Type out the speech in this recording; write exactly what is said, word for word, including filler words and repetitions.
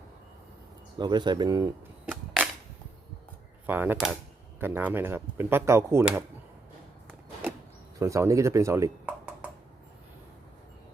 เราก็ใส่เป็น ฝาหน้ากากกันน้ำให้นะครับ เป็นปลั๊กเกาคู่นะครับ ส่วนเสานี้ก็จะเป็นเสาเหล็ก